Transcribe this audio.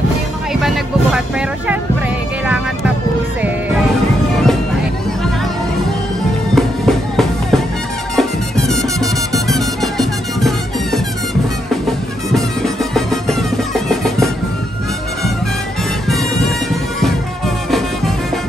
Yung mga iba nagbubuhat, pero syempre, kailangan tapusin.